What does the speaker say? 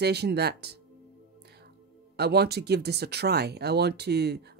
That I want to give this a try. I